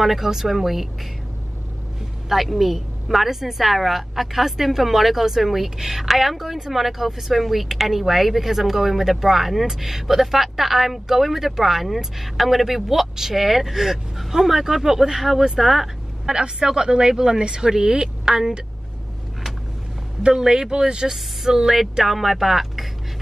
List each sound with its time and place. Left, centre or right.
0.0 s a woman's voice: centre
2.2 s a woman's voice: centre
16.3 s speech: centre
20.2 s speech: centre